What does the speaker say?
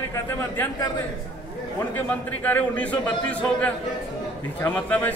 कहते हैं अध्ययन कर रहे हैं, उनके मंत्री कह रहे 1932 हो गया। ये क्या मतलब है?